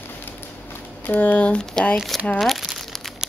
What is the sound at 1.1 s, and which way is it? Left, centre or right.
Speech, left.